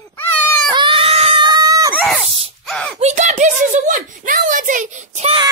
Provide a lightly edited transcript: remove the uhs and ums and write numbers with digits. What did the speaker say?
We got pieces of wood. Now let's say.